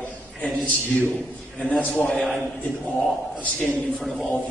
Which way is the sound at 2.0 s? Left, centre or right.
Centre.